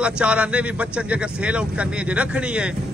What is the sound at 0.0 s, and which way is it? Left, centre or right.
Speech, centre.